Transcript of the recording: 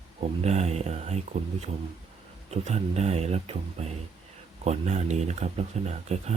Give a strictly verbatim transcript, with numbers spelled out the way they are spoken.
ผมได้ให้คุณผู้ชม ทุกท่านได้รับชมไป ก่อนหน้านี้นะครับ ลักษณะคล้าย